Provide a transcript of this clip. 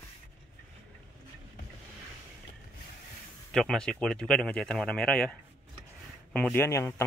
Jok masih kulit juga dengan jahitan warna merah ya. Kemudian yang